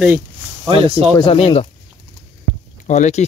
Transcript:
Olha que coisa linda. Olha aqui.